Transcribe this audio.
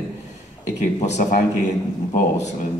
E che possa fare anche un po'